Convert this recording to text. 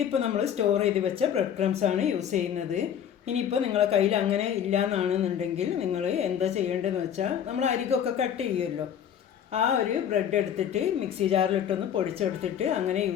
ഇപ്പോൾ നമ്മൾ സ്റ്റോർ ചെയ്ത് വെച്ച ബ്രെഡ് ക്രംസ് ആണ് യൂസ് ചെയ്യുന്നത്. ഇനിയിപ്പോൾ നിങ്ങളെ കയ്യിൽ അങ്ങനെ ഇല്ലയെന്നാണെന്നുണ്ടെങ്കിൽ നിങ്ങൾ എന്താ ചെയ്യേണ്ടതെന്ന് വെച്ചാൽ, നമ്മൾ അരികൊക്കെ കട്ട് ചെയ്യുമല്ലോ, ആ ഒരു ബ്രെഡ് എടുത്തിട്ട് മിക്സി ജാറിലിട്ടൊന്ന് പൊടിച്ചെടുത്തിട്ട് അങ്ങനെ.